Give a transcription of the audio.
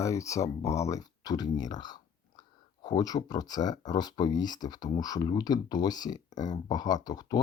Бали в турнірах. Хочу про це розповісти, тому що люди досі багато хто.